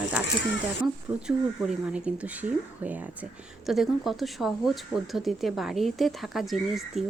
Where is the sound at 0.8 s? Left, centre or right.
Centre.